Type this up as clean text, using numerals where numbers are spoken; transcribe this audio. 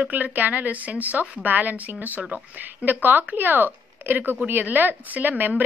Circular canal is sense of பேலன்சிங்னு சொல்கிறோம். இந்த cochlea இருக்கக்கூடியதில் சில.